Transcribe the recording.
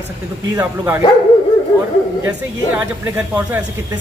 सकते हैं, तो प्लीज़ आप लोग आगे। और जैसे ये आज अपने घर पहुंच रहा है, ऐसे कितने।